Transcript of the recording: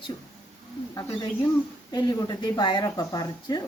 അപ്പോഴത്തേക്കും എലിക്കുട്ടത്തി പയറൊക്കെ പറിച്ച്.